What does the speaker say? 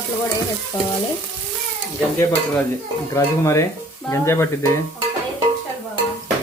కూడా వేసేసుకోవాలి. గంజే పట్టు రాజకుమారి, గంజే పట్టిద్ది. ఒక 5 నిమిషాలు బాబా.